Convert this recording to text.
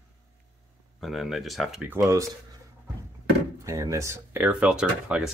And then they just have to be closed. And this air filter, like I said,